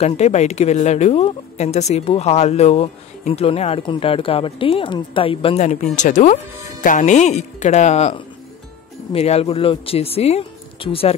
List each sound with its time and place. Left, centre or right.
0.0 s speech: left